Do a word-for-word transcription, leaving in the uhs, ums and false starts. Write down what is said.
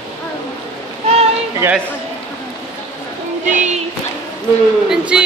Bye. Hey guys. Benji. Benji.